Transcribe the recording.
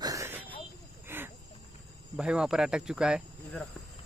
भाई वहाँ पर अटक चुका है।